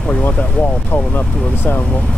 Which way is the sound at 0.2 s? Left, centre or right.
Left.